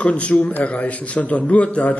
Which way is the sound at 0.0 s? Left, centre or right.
Left.